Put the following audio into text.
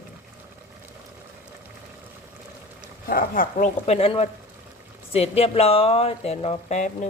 ถ้าเอาผักลงก็เป็นอันว่า เสร็จเรียบร้อย แต่รอแป๊บนึง